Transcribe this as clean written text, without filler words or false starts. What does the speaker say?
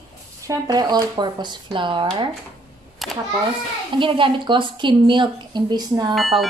Siyempre, all-purpose flour. Tapos, ang ginagamit ko, skim milk, imbis na powder.